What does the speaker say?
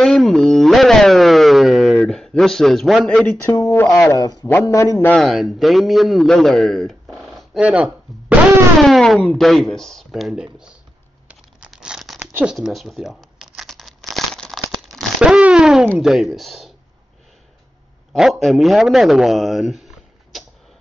Lillard. This is 182 out of 199. Damian Lillard. And a boom, Davis. Baron Davis. Just to mess with y'all. Boom, Davis. Oh, and we have another one.